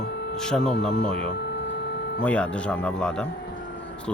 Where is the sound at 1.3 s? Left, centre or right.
Left.